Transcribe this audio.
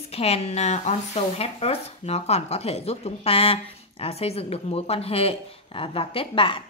Can also help us, nó còn có thể giúp chúng ta xây dựng được mối quan hệ và kết bạn.